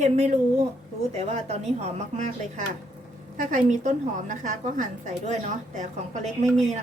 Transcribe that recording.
ค็มไม่รู้ รู้แต่ว่าตอนนี้หอมมากๆเลยค่ะ ถ้าใครมีต้นหอมนะคะ ก็หั่นใส่ด้วยเนาะแต่ของป้าเล็กไม่มีนะ